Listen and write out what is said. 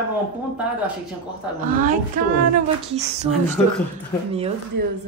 Uma pontada, eu achei que tinha cortado. Mas não Ai, cortou. Caramba, que susto. Meu Deus.